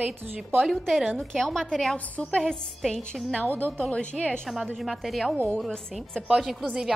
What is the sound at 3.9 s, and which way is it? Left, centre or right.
Speech, left.